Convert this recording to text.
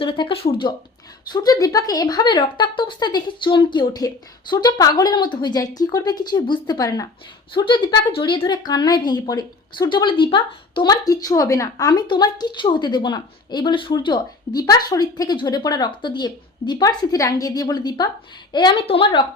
থাকা সূর্য। সূর্য দীপাকে এভাবে রক্তাক্ত অবস্থায় দেখে চমকে ওঠে। সূর্য পাগলের মতো হয়ে যায়, কি করবে কিছুই বুঝতে পারে না। সূর্য দীপাকে জড়িয়ে ধরে কান্নায় ভেঙে পড়ে। সূর্য বলে, দীপা তোমার কিচ্ছু হবে না, আমি তোমার কিচ্ছু হতে দেবো না। এই বলে সূর্য দীপার শরীর থেকে ঝরে পড়া রক্ত দিয়ে দীপার স্মৃতি রাঙিয়ে দিয়ে বলে, দীপা, এই আমি তোমার রক্ত।